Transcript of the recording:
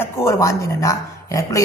எனக்கு ஒரு வாஞ்சை என்னன்னா, எனக்குள்ள.